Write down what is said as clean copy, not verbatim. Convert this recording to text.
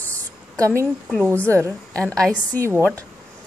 Coming closer and I see what?